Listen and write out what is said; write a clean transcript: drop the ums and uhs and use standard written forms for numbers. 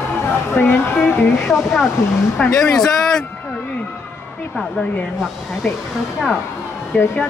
本园区于售票亭贩售客运丽宝乐园往台北车票，有需要。